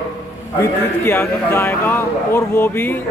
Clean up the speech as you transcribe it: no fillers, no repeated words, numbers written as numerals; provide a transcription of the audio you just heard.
वितरित किया जाएगा और वो भी।